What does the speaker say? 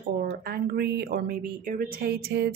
or angry or maybe irritated.